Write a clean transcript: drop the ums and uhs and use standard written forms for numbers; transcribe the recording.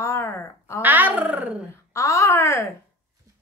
R. R. R.